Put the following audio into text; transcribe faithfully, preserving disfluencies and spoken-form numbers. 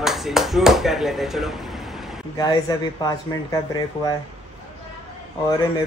से शूट कर लेते हैं। चलो गाइस अभी पाँच मिनट का ब्रेक हुआ है और मेरे।